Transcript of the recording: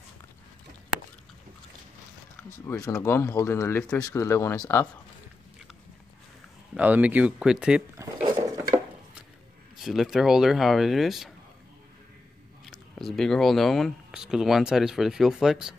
So we're just gonna go. I'm holding the lifter because the left one is off. Now let me give you a quick tip. It's your lifter holder, how it is. There's a bigger hole than the other one because one side is for the fuel flex.